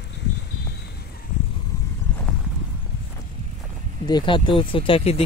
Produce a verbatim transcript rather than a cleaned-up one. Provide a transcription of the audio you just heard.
देखा तो सोचा कि।